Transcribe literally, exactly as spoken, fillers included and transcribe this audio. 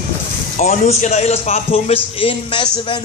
Og nu skal der ellers bare pumpes en masse vand.